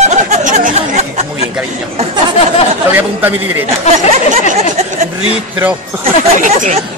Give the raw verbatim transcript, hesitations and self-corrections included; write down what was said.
Muy bien, cariño. Lo voy a apuntar a mi libreta. Ristro.